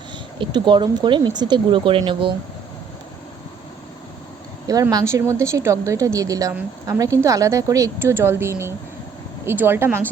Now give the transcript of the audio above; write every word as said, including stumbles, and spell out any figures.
একটু গরম করে মিক্সিতে গুঁড়ো করে নেব। এবার মাংসের মধ্যে সেই টক দইটা দিয়ে দিলাম। আমরা কিন্তু আলাদা করে একটুও জল দিইনি, এই জলটা মাংসের।